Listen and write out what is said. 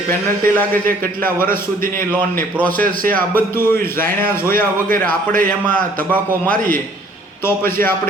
Penalty લાગે છે, કેટલા વર્ષ સુધીની લોનની પ્રોસેસ છે, આ બધું જાણ્યા જોયા વગર આપણે એમાં ધબાકો મારીએ તો પછી આપણે.